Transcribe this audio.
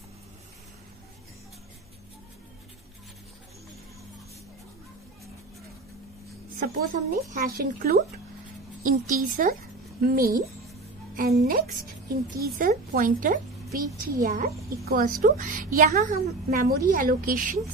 Suppose हमने hash include integer main and next integer pointer ptr equals to, यहाँ हम memory allocation.